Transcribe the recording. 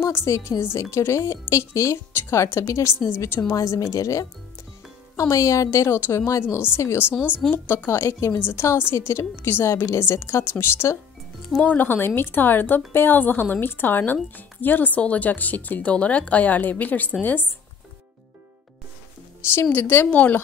Damak zevkinize göre ekleyip çıkartabilirsiniz bütün malzemeleri. Ama eğer dereotu ve maydanozu seviyorsanız mutlaka eklemenizi tavsiye ederim. Güzel bir lezzet katmıştı. Mor lahana miktarı da beyaz lahana miktarının yarısı olacak şekilde olarak ayarlayabilirsiniz. Şimdi de mor